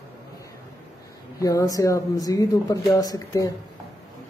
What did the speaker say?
यहाँ से आप मज़ीद ऊपर जा सकते हैं।